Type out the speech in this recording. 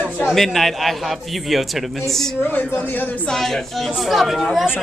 Midnight IHOP Yu-Gi-Oh tournaments. Ruins on the other side.